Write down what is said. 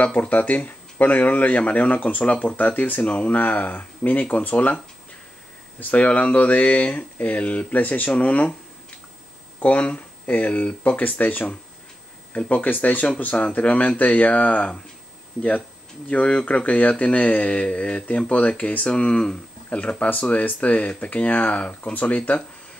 Portátil. Bueno, yo no le llamaría una consola portátil, sino una mini consola. Estoy hablando de el PlayStation 1 con el PocketStation. El PocketStation, pues anteriormente ya yo creo que ya tiene tiempo de que hice el repaso de esta pequeña consolita.